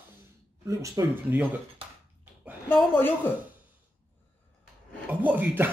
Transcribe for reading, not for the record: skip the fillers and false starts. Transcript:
A little spoon from the yoghurt. No, I'm not yoghurt. Oh, what have you done?